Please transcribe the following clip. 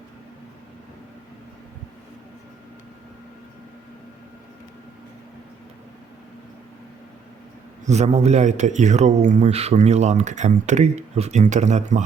Замовляйте ігрову мишу Milang M3 в інтернет-магазині.